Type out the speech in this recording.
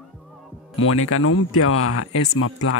Muonekano mpya wa Esma.